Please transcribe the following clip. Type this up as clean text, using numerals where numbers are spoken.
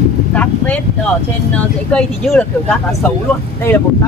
Các vết ở trên rễ cây thì như là kiểu da cá sấu luôn. Đây là một.